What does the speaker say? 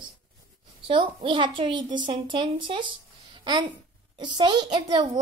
So we have to read the sentences and say if the